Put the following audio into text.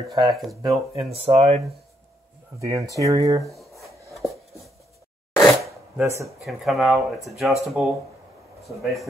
Pack is built inside of the interior. This can come out, it's adjustable. So basically